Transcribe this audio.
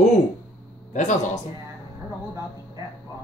Ooh, that sounds awesome. Yeah, heard all about the F-bomb.